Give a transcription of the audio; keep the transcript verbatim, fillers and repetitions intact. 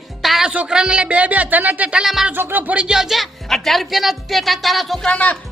તારા છોકરાને લે બે બે હજારના ટેટા લે, મારો છોકરો ફોડી ગયો છે. હજાર રૂપિયાના ટેટા તારા છોકરાના.